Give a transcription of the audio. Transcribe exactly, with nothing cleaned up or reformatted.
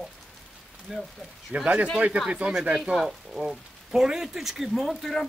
Ne opterećuje. Jel dalje stojite pri tome da je to... Politički montiran.